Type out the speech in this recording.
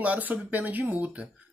Sob pena de multa.